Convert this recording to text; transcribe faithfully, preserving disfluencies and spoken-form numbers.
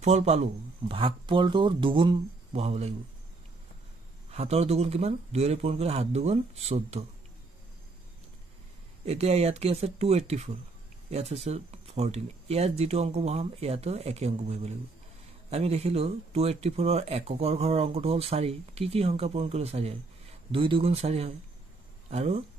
ফল পালো, ভাগফলটোৰ দুগুণ বহাব লাগিব। সাতৰ দুগুণ কিমান? দুইৰে পূৰণ কৰিলে সাত দুগুণ চৈধ্য। এতিয়া ইয়াত কি আছে? Two eighty four, ইয়াত আছে ফৰ্টিন। ইয়াত যিটো অংক বহাম, ইয়াতো একে অংক বহিব লাগিব। আমি দেখিলো টু এইট্টি ফ'ৰৰ এককৰ ঘৰৰ অংকটো হ'ল চাৰি। কি কি সংখ্যা পূৰণ কৰিলে চাৰি হয়? দুই দুগুণ চাৰি হয় আৰু।